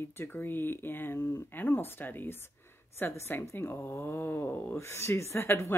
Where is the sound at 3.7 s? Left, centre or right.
Left.